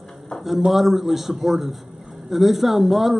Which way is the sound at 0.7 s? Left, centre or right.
Centre.